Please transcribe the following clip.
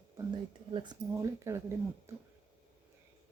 ಬಂದೈತೆ. ಲಕ್ಷ್ಮಿ ಓಲೆ, ಕೆಳಗಡೆ ಮುತ್ತು.